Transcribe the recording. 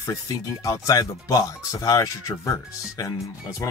For thinking outside the box of how I should traverse, and that's one of